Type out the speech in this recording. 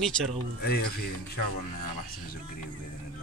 Nature أو اي في ان شاء الله انها راح تنزل قريب بإذن الله.